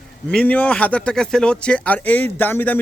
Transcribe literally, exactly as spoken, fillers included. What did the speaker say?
Minimum হাজার টাকা sell হচ্ছে। আর এই দামি দামি।